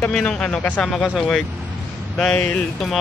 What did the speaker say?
Kami nung ano, kasama ko sa work dahil.